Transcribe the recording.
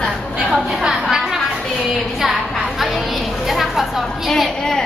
ในข้อที่ วิสาขะเด วิสาขะ เอาอย่างนี้จะทำข้อสอบที่